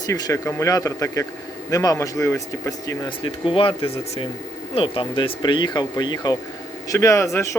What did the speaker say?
Сівший акумулятор, так як нема можливості постійно слідкувати за цим. Ну, там десь приїхав, поїхав. Щоб я зайшов.